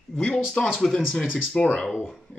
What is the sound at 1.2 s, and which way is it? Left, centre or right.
Speech, left.